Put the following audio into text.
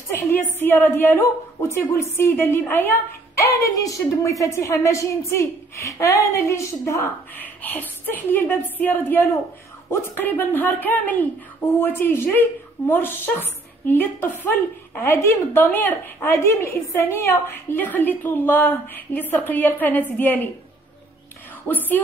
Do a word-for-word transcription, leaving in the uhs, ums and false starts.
فتح لي السيارة ديالو وتيقول السيدة اللي معايا أنا اللي نشد أمي فاتحة ماشي انتي، أنا اللي نشدها. فتح لي الباب السيارة ديالو، وتقريبا نهار كامل وهو تيجري مور الشخص اللي الطفل عديم الضمير عديم الإنسانية اللي خليت له الله اللي سرق لي القناة ديالي. والسي.